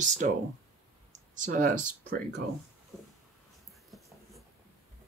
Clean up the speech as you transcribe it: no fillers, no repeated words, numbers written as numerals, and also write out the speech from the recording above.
Store. So that's pretty cool.